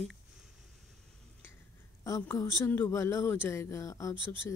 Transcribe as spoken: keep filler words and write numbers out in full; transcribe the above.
आपका हुस्न दोबाला हो जाएगा। आप सबसे।